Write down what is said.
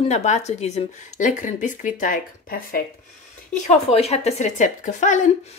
Wunderbar zu diesem leckeren Biskuitteig. Perfekt. Ich hoffe, euch hat das Rezept gefallen.